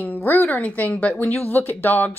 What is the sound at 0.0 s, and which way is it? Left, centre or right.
A woman's voice, left.